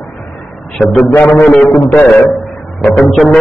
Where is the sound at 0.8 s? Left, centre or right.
Centre.